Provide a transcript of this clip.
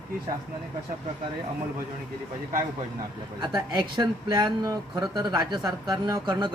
की शासनाने कशा प्रकारे अंमलबजावणी केली पाहिजे, काय उपाययोजना आखल्या पाहिजे? आता ॲक्शन प्लॅन खरं तर राज्य सरकारनं करणं.